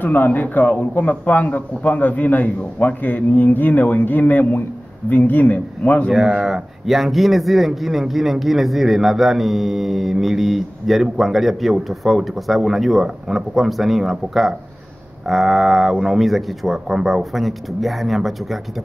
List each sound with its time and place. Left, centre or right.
0.0 s a man's voice: left
6.4 s a man's voice: centre